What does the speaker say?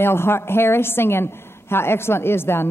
Mel Harris singing How Excellent Is Thy.